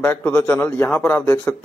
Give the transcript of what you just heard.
Back to the channel. यहाँ पर आप देख सकते